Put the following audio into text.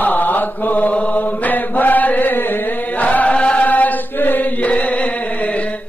आँखों में भरे अश्क ये।